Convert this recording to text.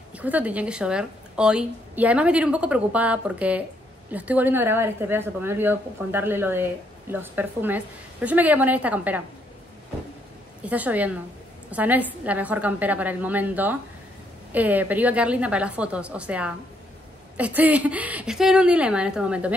Y justo tenía que llover hoy. Y además me tiene un poco preocupada porque lo estoy volviendo a grabar este pedazo porque me he olvidado contarle lo de los perfumes. Pero yo me quería poner esta campera. Y está lloviendo. O sea, no es la mejor campera para el momento, pero iba a quedar linda para las fotos. O sea, estoy en un dilema en este momento.